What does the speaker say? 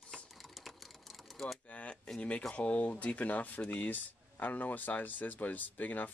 Go like that, and you make a hole deep enough for these. I don't know what size this is, but it's big enough.